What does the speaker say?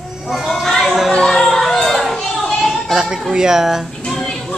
Hello. Anak ni Kuya.